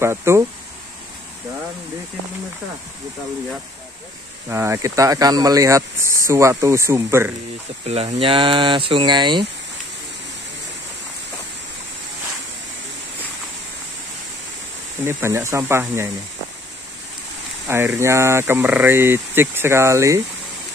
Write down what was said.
Batu. Dan di sini pemirsa kita lihat. Nah, kita akan melihat suatu sumber. Di sebelahnya sungai. Ini banyak sampahnya ini. Airnya kemericik sekali.